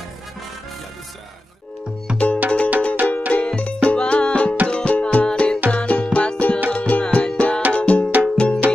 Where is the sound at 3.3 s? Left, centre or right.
Left.